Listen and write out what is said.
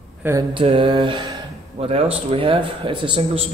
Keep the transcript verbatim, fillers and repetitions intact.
And uh, what else do we have? It's a single.